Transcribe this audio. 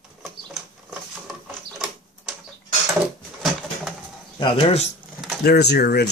Now there's your original.